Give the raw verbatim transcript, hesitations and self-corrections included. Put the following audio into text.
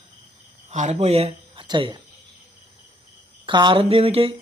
ആരെ പോയേ? അച്ചയ്യ. കാറെന്ത് നോക്കിയേ.